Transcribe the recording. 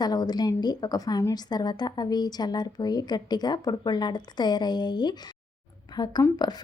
అలా వదిలేయండి. ఒక 5 మినిట్స్ తర్వాత అవి చల్లారిపోయి గట్టిగా పొడి పొడిలాడుతూ తయారయ్యాయి. పాకం పర్ఫెక్ట్.